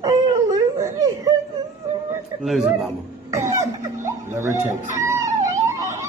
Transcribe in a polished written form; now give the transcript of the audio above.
I'm gonna lose it. Lose it, Mama. Whatever it takes.